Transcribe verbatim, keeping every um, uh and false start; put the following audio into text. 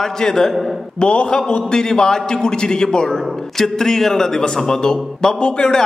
ചെയ്ത് മോഹമുന്തിരി വാറ്റി കുടിച്ചിരിക്കുമ്പോൾ ചിത്രീകരണ ദിവസം വന്നു. മമ്മൂക്കയുടെ.